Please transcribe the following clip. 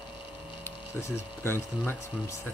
So this is going to the maximum set.